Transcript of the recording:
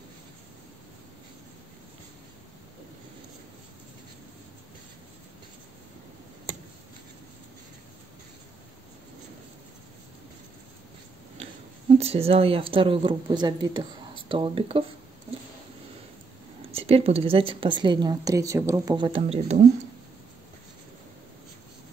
Вот связала я вторую группу из обвитых столбиков. Теперь буду вязать последнюю, третью группу в этом ряду.